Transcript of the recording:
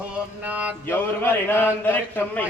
ద్యౌర్వరిణాంతరిక్షం.